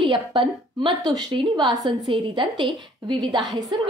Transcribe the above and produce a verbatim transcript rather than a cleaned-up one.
ಮತ್ತು ಶ್ರೀನಿವಾಸನ್ ಸೇರಿದಂತೆ ವಿವಿಧ ಹೆಸರುಗಳು.